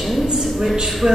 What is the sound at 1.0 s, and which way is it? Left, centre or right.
Speech, right.